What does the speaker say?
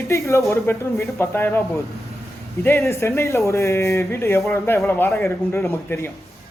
சிட்டிக்குள்ளே ஒரு பெட்ரூம் வீடு 10,000 ரூபா போகுது. இதே இது சென்னையில் ஒரு வீடு எவ்வளோ இருந்தால் எவ்வளோ வாடகை இருக்குன்றது நமக்கு தெரியும்.